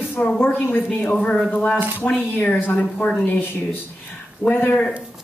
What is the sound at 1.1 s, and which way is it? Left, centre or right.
A woman's voice, centre.